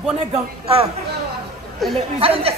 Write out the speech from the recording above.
Bonnet gant. Ah. Elle est.